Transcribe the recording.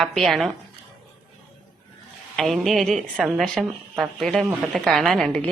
ഹാപ്പിയാണ്. അതിന്റെ ഒരു സന്തോഷം പപ്പിയുടെ മുഖത്ത് കാണാനുണ്ടല്ലേ.